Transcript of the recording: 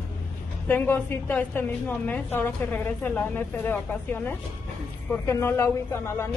Tengo cita este mismo mes, ahora que regrese la MP de vacaciones, porque no la ubican a la niña.